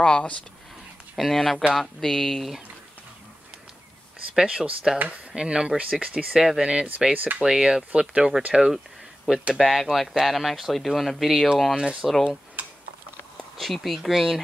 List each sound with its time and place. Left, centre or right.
0.0 s speech: centre
1.1 s speech: centre
4.3 s speech: centre
4.9 s speech: right
5.3 s speech: centre
6.3 s speech: centre
6.6 s speech: centre
7.4 s speech: centre
8.7 s a sound: centre
9.6 s speech: centre
12.0 s speech: centre
12.6 s typing: right
13.6 s speech: centre